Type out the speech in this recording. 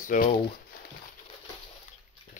So.